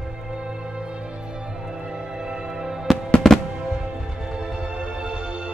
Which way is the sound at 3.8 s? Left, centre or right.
Centre.